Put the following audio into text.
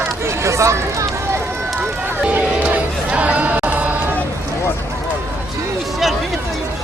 Сійся жито і.